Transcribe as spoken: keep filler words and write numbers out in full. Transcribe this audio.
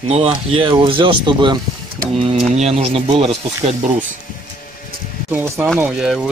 Но я его взял, чтобы мне нужно было распускать брус. В основном я его